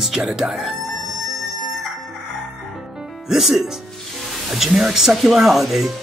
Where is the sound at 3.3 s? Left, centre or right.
Centre.